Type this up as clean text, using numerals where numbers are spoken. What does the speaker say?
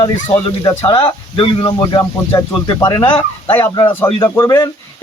আপনাদের সহযোগিতা ছাড়া দেউলি 2 নম্বর গ্রাম পঞ্চায়েত চলতে পারে না, তাই আপনারা সহযোগিতা করবেন।